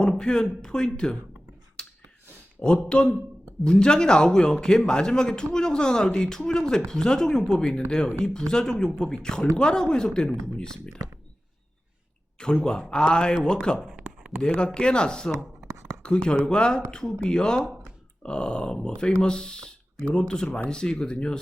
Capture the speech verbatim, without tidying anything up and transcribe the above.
표현 포인트. 어떤 문장이 나오고요. 걔 마지막에 to부정사가 나올 때 이 to부정사의 부사적 용법이 있는데요. 이 부사적 용법이 결과라고 해석되는 부분이 있습니다. 결과. I woke up. 내가 깨났어. 그 결과 to be a 어, 뭐 famous 이런 뜻으로 많이 쓰이거든요.